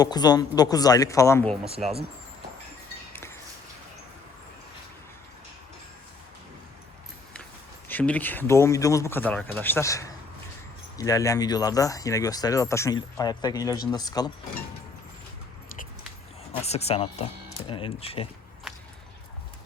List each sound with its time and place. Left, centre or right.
0.0 s speech: centre
3.1 s a sound: centre
7.9 s speech: centre
16.5 s speech: centre